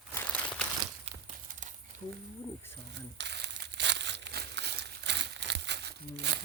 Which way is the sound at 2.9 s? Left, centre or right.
Right.